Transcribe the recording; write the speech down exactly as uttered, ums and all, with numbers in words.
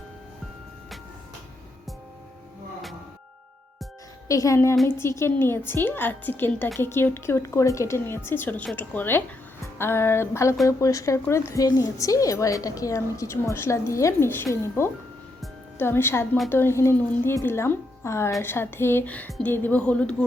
এখানে আমি চিকেন নিয়েছি, আর চিকেনটাকে কিউট কিউট করে কেটে নিয়েছি ছোট ছোট করে, আর ভালো করে পরিষ্কার করে ধুয়ে নিয়েছি। এবার এটাকে আমি কিছু মশলা দিয়ে মিশিয়ে নিব। তো আমি স্বাদ মতো এখানে নুন দিয়ে দিলাম, আর সাথে দিয়ে দিব হলুদ গুঁড়ো।